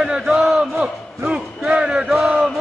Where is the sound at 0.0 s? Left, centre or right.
Centre.